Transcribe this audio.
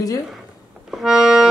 लीजिए।